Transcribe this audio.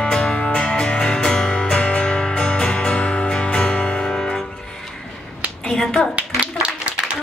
ありがとう。